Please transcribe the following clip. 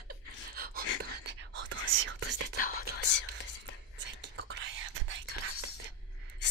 本当はね、補導しようとしてた。補導しようとしてた。最近ここら辺危ないからって。